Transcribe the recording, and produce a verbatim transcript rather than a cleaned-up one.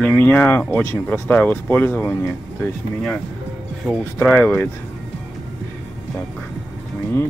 Для меня очень простая в использовании, то есть меня все устраивает. Так, отменить.